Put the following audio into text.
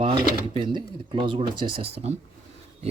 బాగా తగ్గిపోయింది. ఇది క్లోజ్ కూడా చేసేస్తున్నాం.